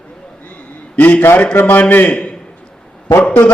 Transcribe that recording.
ఈ కార్యక్రమాన్ని పట్టుదల.